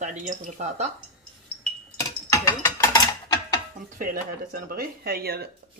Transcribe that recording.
عليا في البطاطا. نطفي على هذا تنبغيه. ها هي.